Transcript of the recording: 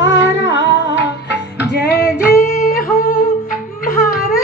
जय जय हो भारत।